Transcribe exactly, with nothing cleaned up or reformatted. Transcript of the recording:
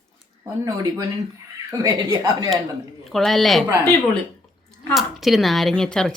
പൊന്നോടി പൊന്നിൻ പേടി അവന് വേണ്ടത്. കൊള്ളാല്ലേ? സൂപ്പറാണ്. അടിപൊളി. ഇച്ചിരി നാരങ്ങ അച്ചാർ.